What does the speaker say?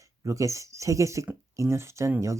이렇게 3개씩 있는 숫자는 여기.